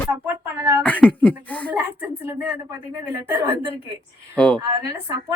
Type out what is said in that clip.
Support பண்ணனால தான் எனக்கு இந்த கூகுள் ஆட்சென்ஸ்ல இருந்தே வந்து பாத்தீங்கன்னா இந்த லெட்டர் வந்திருக்கு. ஓ. அதனால சப்போர்ட்.